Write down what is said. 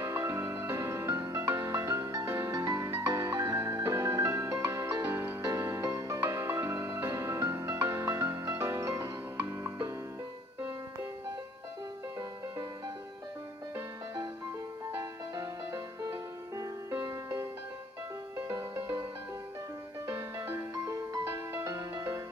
(no speech)